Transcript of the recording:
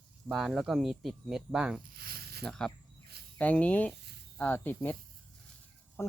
บานแล้วก็มีติดเม็ดบ้าง นะครับ แปลงนี้ ติดเม็ด ค่อน